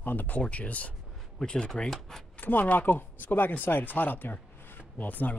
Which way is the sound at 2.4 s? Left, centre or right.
Left.